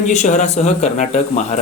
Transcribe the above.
शहरासह कर्नाटक, महाराष्ट्र.